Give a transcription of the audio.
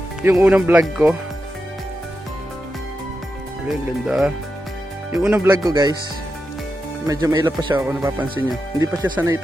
Yung unang vlog ko. Ay, ang ganda. Yung unang vlog ko, guys, medyo mailap pa siya ako, napapansin nyo. Hindi pa siya sanay.